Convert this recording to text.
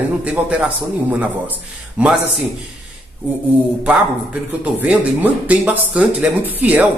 Não teve alteração nenhuma na voz. Mas assim, o Pablo, pelo que eu tô vendo, ele mantém bastante, ele é muito fiel.